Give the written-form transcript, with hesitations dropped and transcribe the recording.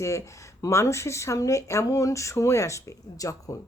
যে মানুষের সামনে এমন সময় আসবে যখন।